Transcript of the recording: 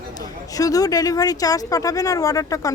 শুধু delivery charge পাঠাবেন আর অর্ডারটা।